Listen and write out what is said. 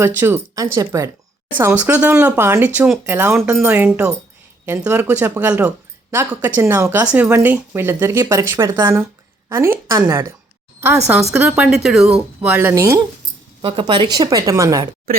వచ్చు అని చెప్పాడు. సంస్కృతంలో పాండిత్యం ఎలా ఉంటుందో ఏంటో, ఎంతవరకు చెప్పగలరో నాకు ఒక చిన్న అవకాశం ఇవ్వండి, వీళ్ళిద్దరికీ పరీక్ష పెడతాను అని అన్నాడు. ఆ సంస్కృత పండితుడు వాళ్ళని ఒక పరీక్ష పెట్టమన్నాడు.